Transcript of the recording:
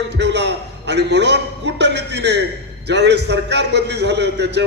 ठेवला आणि म्हणून कूटनीतीने ज्यावेळेस सरकार बदली झालं त्याच्या.